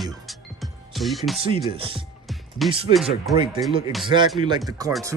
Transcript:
So you can see this. These figs are great. They look exactly like the cartoon.